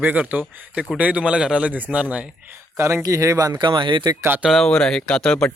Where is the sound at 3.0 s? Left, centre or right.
Right.